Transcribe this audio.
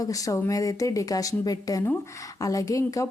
Stove మీద అయితే decoction పెట్టాను. అలాగే ఇంకా